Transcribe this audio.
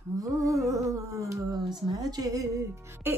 Ooh, it's magic. It